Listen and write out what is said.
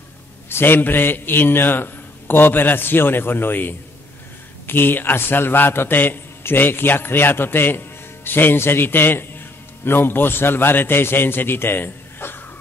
Sempre in cooperazione con noi. Chi ha salvato te, cioè chi ha creato te, senza di te, non può salvare te senza di te.